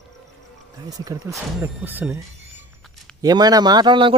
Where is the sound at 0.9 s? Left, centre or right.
Centre.